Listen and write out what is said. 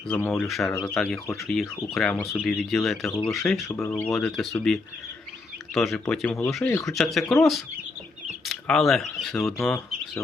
Замовлю ще раз. А так я хочу їх окремо собі відділити голоши, щоб виводити собі теж потім голоши. Хоча це крос, але все одно.